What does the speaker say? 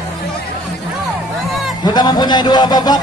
Kita mempunyai dua babak.